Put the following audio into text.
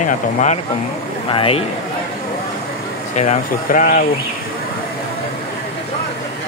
A tomar ahí, se dan sus tragos.